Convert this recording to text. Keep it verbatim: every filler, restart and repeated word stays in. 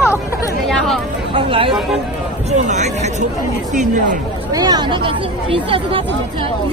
后来坐哪一台车不一定呢。没有，那个是银色是他自己的车。